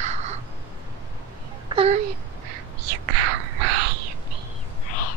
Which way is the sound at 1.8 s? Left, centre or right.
Right.